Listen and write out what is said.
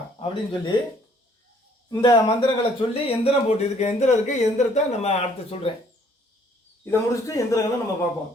அப்படின்னு சொல்லி இந்த மந்திரங்களை சொல்லி எந்திரம் போட்டு, இதுக்கு எந்திரம் இருக்குது, எந்திரத்தை நம்ம அடுத்து சொல்கிறேன். இதை முடிச்சுட்டு எந்திரங்களை நம்ம பார்ப்போம்.